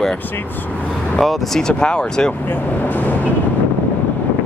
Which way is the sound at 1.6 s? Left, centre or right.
Centre.